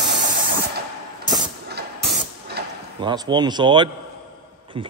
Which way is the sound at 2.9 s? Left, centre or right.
Centre.